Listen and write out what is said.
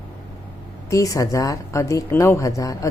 30,000 अधिक 9,000.